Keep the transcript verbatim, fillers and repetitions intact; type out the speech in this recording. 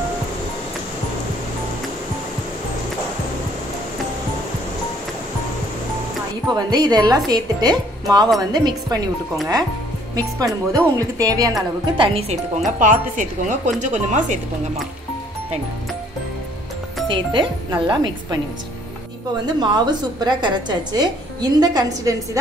இப்போ வந்து இதெல்லாம் சேர்த்துட்டு மாவை வந்து மிக்ஸ் பண்ணி விட்டுக்கோங்க. மிக்ஸ் பண்ணும்போது உங்களுக்கு தேவையான அளவுக்கு தண்ணி சேர்த்துக்கோங்க. பார்த்து சேர்த்துக்கோங்க, கொஞ்சம் கொஞ்சமாக சேர்த்துக்கோங்கம்மா. தண்ணி சேர்த்து நல்லா மிக்ஸ் பண்ணி வச்சுருக்கோங்க. இப்போ வந்து மாவு சூப்பராக கரைச்சாச்சு. இந்த கன்சிஸ்டன்சி தான்.